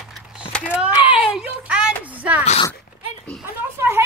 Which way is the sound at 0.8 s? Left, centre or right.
Right.